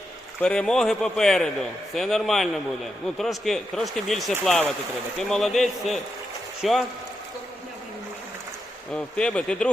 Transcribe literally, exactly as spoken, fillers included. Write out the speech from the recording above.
Перемоги попереду. Все нормально буде. Ну, трошки, трошки більше плавати треба. Ти молодець. Все. Що? Е, В тебе? Ти друг.